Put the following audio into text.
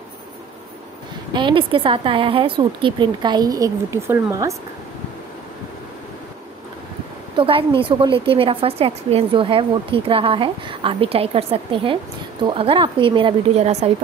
And इसके साथ आया है सूट की प्रिंट का ही एक ब्यूटीफुल मास्क। तो गाइस मीशो को लेके मेरा फर्स्ट एक्सपीरियंस जो है वो ठीक रहा है, आप भी ट्राई कर सकते हैं। तो अगर आपको ये मेरा वीडियो ज़रा सा भी